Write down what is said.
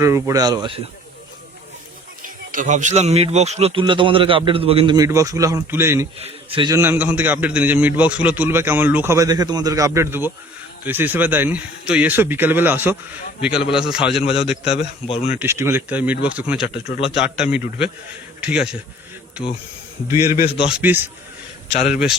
উপরে আরও আছে। তো ভাবছিলাম মিট বক্সগুলো তুললে তোমাদেরকে আপডেট দেবো, কিন্তু মিট বক্সগুলো এখন তুলেইনি, সেই জন্য আমি তখন থেকে আপডেট দিইনি যে মিট বক্সগুলো তুলবে কেমন লুক হবে দেখে তোমাদেরকে আপডেট দেবো। তো সেই হিসেবে দেয়নি। তো এসো বিকালবেলা আসো, বিকালবেলা আসো, সার্জেন বাজাও দেখতে হবে, বর্মনের টেস্টিংও দেখতে হবে। মিট বক্স ওখানে চারটা, টোটাল চারটা মিট উঠবে, ঠিক আছে। তো দুইয়ের বেশ 10 পিস, চারের বেশ।